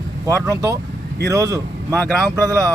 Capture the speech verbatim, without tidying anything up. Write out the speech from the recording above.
కోరడంతో ఈరోజు మా గ్రామ ప్రజల.